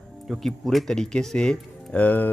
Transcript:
जो कि पूरे तरीके से।